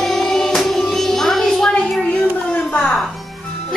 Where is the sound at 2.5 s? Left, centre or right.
Left.